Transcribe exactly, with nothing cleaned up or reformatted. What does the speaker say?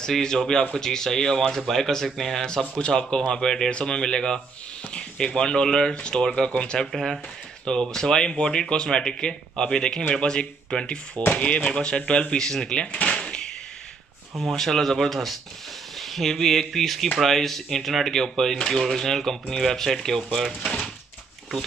जो भी आपको चीज़ चाहिए वहाँ से बाय कर सकते हैं। सब कुछ आपको वहाँ पे डेढ़ सौ में मिलेगा। एक one dollar store का कॉन्सेप्ट है। तो सिवाय इम्पोर्टेड कॉस्मेटिक के, आप ये देखें मेरे पास एक ट्वेंटी फोर, ये मेरे पास शायद ट्वेल्व पीसेस निकले और माशाल्लाह ज़बरदस्त। ये भी एक पीस की प्राइस इंटरनेट के ऊपर, इनकी original company website के ऊपर। टू।